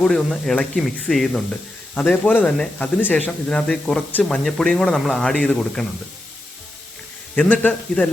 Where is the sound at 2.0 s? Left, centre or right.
Left.